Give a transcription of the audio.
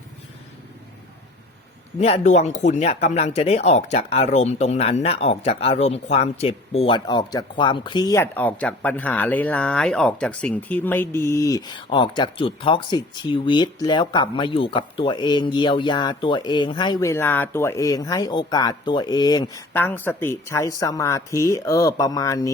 เนี่ยดวงคุณเนี่ยกำลังจะได้ออกจากอารมณ์ตรงนั้นนะออกจากอารมณ์ความเจ็บปวด ออกจากความเครียด ออกจากปัญหาร้ายๆออกจากสิ่งที่ไม่ดี ออกจากจุด toxic ชีวิต แล้วกลับมาอยู่กับตัวเอง เยียวยาตัวเอง ให้เวลาตัวเอง ให้โอกาสตัวเอง ตั้งสติใช้สมาธิประมาณนี้